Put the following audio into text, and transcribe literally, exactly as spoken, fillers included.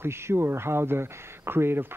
Sure how the creative.